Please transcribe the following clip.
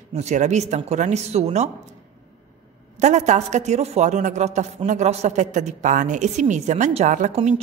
Non si era vista ancora nessuno. Dalla tasca tirò fuori una grossa fetta di pane e si mise a mangiarla.